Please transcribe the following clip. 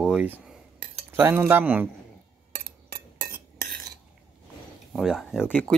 Isso aí não dá muito. Olha, eu que cuido.